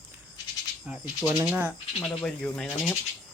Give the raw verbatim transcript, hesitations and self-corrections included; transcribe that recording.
อ่าอีกตัวหนึ่งก็มาดูไปอยู่ไหนตอนนี้ครับ